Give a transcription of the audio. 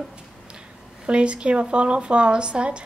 Please keep a follow for our site.